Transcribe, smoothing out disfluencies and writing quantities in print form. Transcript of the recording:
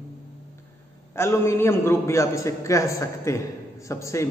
Aluminium group भी आप इसे कह सकते हैं। सबसे।